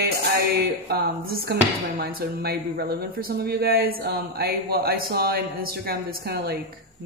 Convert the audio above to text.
This is coming into my mind, so it might be relevant for some of you guys. I saw on Instagram this kind of like